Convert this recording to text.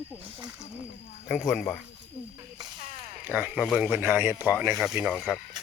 ทั้งพวนบ่ อ่ะมาเบิ่งเพิ่นหาเห็ดเพาะนะครับ พี่น้องครับ